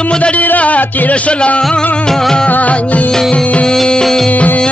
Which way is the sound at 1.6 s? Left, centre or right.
Centre.